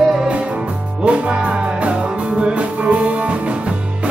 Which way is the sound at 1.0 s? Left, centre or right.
Right.